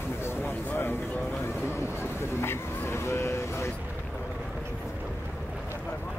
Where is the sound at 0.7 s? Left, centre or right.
Left.